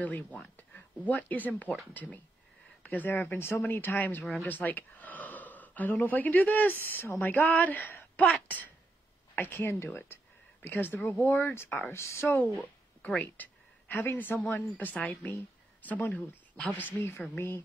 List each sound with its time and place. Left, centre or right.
0.0 s a woman's voice: left
12.4 s a woman's voice: left